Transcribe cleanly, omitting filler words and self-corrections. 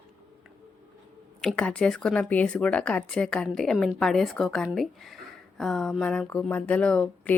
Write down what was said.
ఈ కట్ చేసుకున్న పీస్ కూడా కట్ చేయకండి, I mean పడేసుకోకండి. మనకు మధ్యలో.